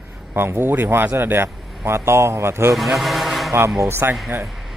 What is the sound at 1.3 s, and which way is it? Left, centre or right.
Speech, right.